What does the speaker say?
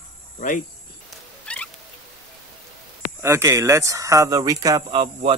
Right? Okay, let's have a recap of what